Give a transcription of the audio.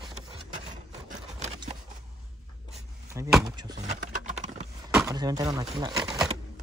Hay bien muchos, señor. Ahora se aventaron aquí la...